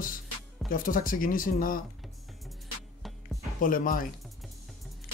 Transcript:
Και αυτό θα ξεκινήσει να πολεμάει.